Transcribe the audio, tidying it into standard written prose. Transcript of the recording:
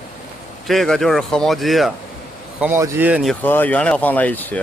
这个就是合毛机，合毛机你和原料放在一起。